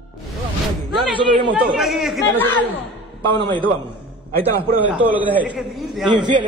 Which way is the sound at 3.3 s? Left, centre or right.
Centre.